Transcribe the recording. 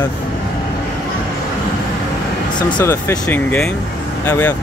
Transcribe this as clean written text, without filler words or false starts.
Some sort of fishing game. We have